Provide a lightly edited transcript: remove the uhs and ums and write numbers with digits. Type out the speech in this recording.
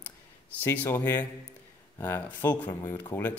seesaw here, fulcrum we would call it.